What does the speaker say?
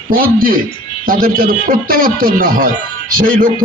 পথ দিয়ে তাদের যেন প্রত্যাবর্তন না হয়, সেই লক্ষ্য।